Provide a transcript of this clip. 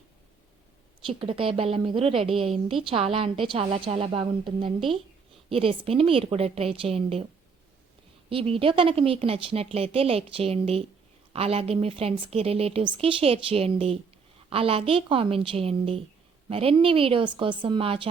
చిక్కుడుకాయ బెల్లం ఇగురు రెడీ అయింది. చాలా అంటే చాలా చాలా బాగుంటుందండి. ఈ రెసిపీని మీరు కూడా ట్రై చేయండి. ఈ వీడియో కనుక మీకు నచ్చినట్లయితే లైక్ చేయండి. అలాగే మీ ఫ్రెండ్స్కి, రిలేటివ్స్కి షేర్ చేయండి. అలాగే కామెంట్ చేయండి. మరిన్ని వీడియోస్ కోసం మా